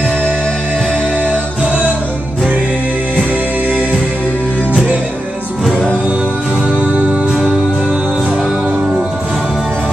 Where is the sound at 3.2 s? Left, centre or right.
Right.